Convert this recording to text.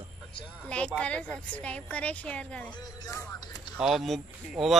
Like करें, subscribe करें, share करें। और ओवर।